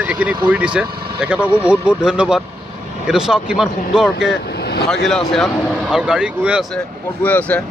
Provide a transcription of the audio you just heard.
এইখিনি কৰি দিছে, তেখেতকো বহুত বহুত ধন্যবাদ। এইটো চাওক কিমান সুন্দৰকৈ হাড়গিলা আছে ইয়াত, আৰু গাড়ী গৈ আছে, ওপৰত গৈ আছে।